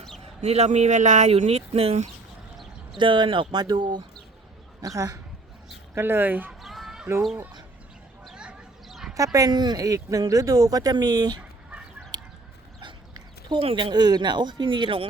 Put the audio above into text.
นี่เรามีเวลาอยู่นิดนึง เดินออกมาดูนะคะ ก็เลยรู้ ถ้าเป็นอีกหนึ่งฤดูก็จะมีทุ่งอย่างอื่นนะโอ้พี่นีหลง